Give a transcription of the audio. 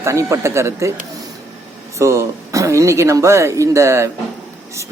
தனிப்பட்ட கருத்து. ஸோ இன்னைக்கு நம்ம இந்த